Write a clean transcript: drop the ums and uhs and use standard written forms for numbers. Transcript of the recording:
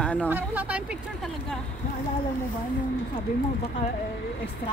Ano. Parang wala tayong picture talaga. Naalala mo ba nung sabi mo baka extra?